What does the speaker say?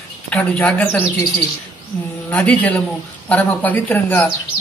కడు జాగ్రత్తలు చేసి నదీ జలము పరమ పవిత్రంగా.